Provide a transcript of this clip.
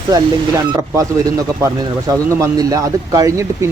അല്ലെങ്കിൽ അണ്ടർപാസ് വരും എന്നൊക്കെ പറഞ്ഞിരുന്നു. പക്ഷെ അതൊന്നും വന്നില്ല. അത് കഴിഞ്ഞിട്ട്.